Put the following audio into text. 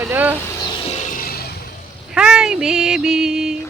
Hi baby.